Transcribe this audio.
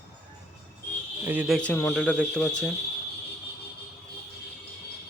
এই যে দেখছেন মডেলটা দেখতে পাচ্ছেন।